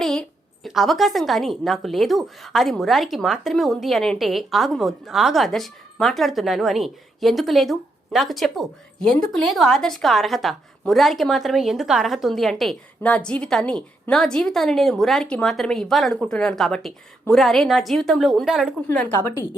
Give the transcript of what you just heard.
అవకాశం కానీ నాకు లేదు, అది మురారికి మాత్రమే ఉంది అని అంటే, ఆగు ఆగు ఆదర్శ్, మాట్లాడుతున్నాను అని. ఎందుకు లేదు నాకు చెప్పు, ఎందుకు లేదు ఆదర్శ్కి అర్హత? మురారికి మాత్రమే ఎందుకు అర్హత ఉంది అంటే, నా జీవితాన్ని నేను మురారికి మాత్రమే ఇవ్వాలనుకుంటున్నాను కాబట్టి, మురారే నా జీవితంలో ఉండాలనుకుంటున్నాను కాబట్టి.